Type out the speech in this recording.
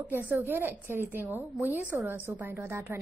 ပြန်ဆိုခဲ့တဲ့ချယ်ရီတင်ကိုမူရင်းဆိုတော်စိုးပိုင်ဒေါသထွက်။